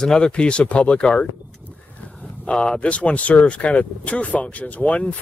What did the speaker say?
Another piece of public art. This one serves kind of two functions. One